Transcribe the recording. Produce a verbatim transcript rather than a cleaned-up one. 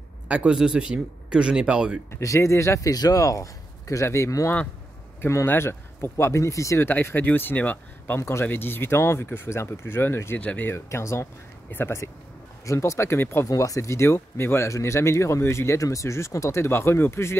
À cause de ce film que je n'ai pas revu. J'ai déjà fait genre que j'avais moins que mon âge pour pouvoir bénéficier de tarifs réduits au cinéma. Par exemple, quand j'avais dix-huit ans, vu que je faisais un peu plus jeune, je disais que j'avais quinze ans et ça passait. Je ne pense pas que mes profs vont voir cette vidéo, mais voilà, je n'ai jamais lu Roméo et Juliette, je me suis juste contenté de voir Roméo plus Juliette.